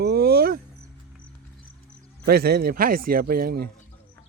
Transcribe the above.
ย ไปไสนี่ พายเสียไปหยังนี่